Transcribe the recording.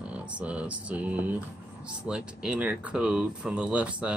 It says to select enter code from the left side.